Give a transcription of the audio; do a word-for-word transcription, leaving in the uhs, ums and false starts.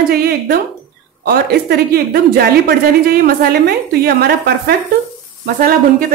चाहिए एकदम, और इस तरह की एकदम जाली पड़ जानी चाहिए मसाले में। तो ये हमारा परफेक्ट मसाला भुन के।